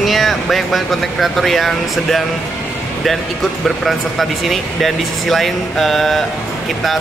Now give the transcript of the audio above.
Banyak banget konten kreator yang sedang dan ikut berperan serta di sini, dan di sisi lain kita